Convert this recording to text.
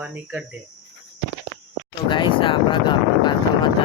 નીકળ દે. તો ગાઈસ, આપણા ગામમાં કાળકા માતા.